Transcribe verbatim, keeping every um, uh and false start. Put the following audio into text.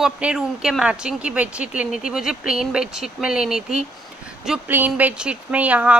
अपने रूम के मैचिंग की बेडशीट लेनी थी, मुझे प्लेन बेडशीट में लेनी थी। जो प्लेन बेडशीट में यहाँ।